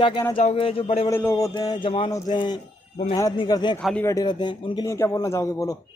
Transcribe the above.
क्या कहना चाहोगे, जो बड़े बड़े लोग होते हैं, जवान होते हैं, वो मेहनत नहीं करते हैं, खाली बैठे रहते हैं, उनके लिए क्या बोलना चाहोगे? बोलो।